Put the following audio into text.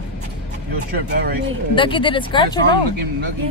You a trip that right? Ducky, did it scratch or no? Looking.